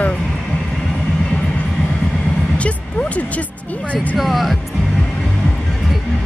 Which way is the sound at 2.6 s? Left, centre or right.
Left.